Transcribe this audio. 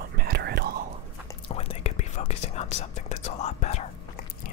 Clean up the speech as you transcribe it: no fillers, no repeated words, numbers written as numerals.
Matter at all when they could be focusing on something that's a lot better.